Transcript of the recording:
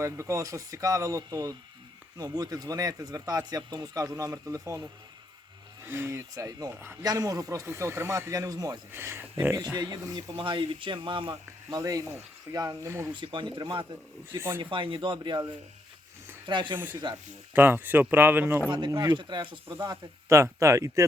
Якби когось щось цікавило, то, ну, будете дзвонити, звертатися, я потім скажу номер телефону. І цей, ну, я не можу просто все тримати, я не в змозі. Тим більше я їду, мені допомагає відчим, мама, малий, ну, що я не можу всі коні тримати. Всі коні файні, добрі, але треба чимось і жертвувати. Так, все правильно. Хочеш мати краще, треба щось продати. Так, і ти.